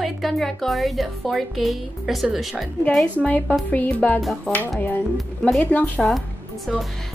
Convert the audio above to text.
It can record 4K resolution. Guys, may pa-free bag ako. Ayan. Maliit lang siya. So,